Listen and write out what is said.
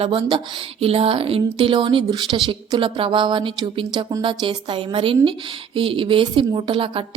కలబంద ఇలా ఇంటిలోని దుష్ట శక్తుల ప్రభావాన్ని చూపించకుండా చేస్తాయి. మరిన్ని వేసి మూటలా కట్టి.